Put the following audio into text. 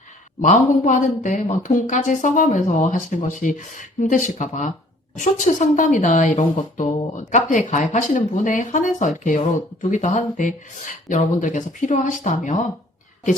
마음 공부하는데 막 돈까지 써가면서 하시는 것이 힘드실까봐 쇼츠 상담이나 이런 것도 카페에 가입하시는 분에 한해서 이렇게 열어두기도 하는데 여러분들께서 필요하시다면 이렇게.